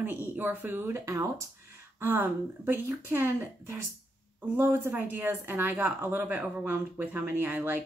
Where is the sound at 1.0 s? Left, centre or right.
Right.